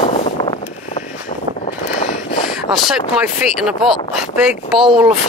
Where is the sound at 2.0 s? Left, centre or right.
Left.